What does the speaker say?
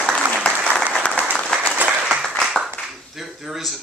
There is a